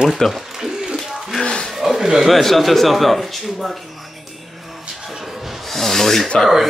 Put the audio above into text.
What the? Go ahead, shout yourself out. I don't know what he's talking about.